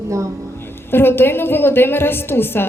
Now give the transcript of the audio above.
Родину Володимира Стуса.